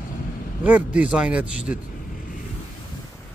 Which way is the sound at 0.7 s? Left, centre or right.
Right.